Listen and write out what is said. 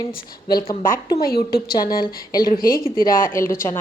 Welcome back to my YouTube channel. ಎಲ್ಲರೂ ಹೇಗಿದ್ದೀರಾ? ಎಲ್ಲರೂ ಚೆನ್ನಾಗಿ.